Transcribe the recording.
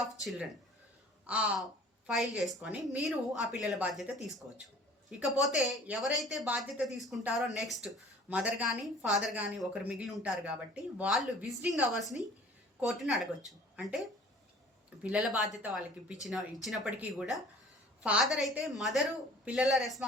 Of children ఆ file చేసుకొని మీరు ఆ పిల్లల బాధ్యత తీసుకోవచ్చు. ఇకపోతే ఎవరైతే బాధ్యత తీసుకుంటారో నెక్స్ట్ మదర్ కానీ ఫాదర్ కానీ ఒకరు మిగిలి ఉంటారు కాబట్టి వాళ్ళు విజిటింగ్ అవర్స్ని కోర్టును అడగొచ్చు. అంటే పిల్లల బాధ్యత వాళ్ళకి ఇచ్చినప్పటికీ కూడా ఫాదర్ అయితే మదరు పిల్లల.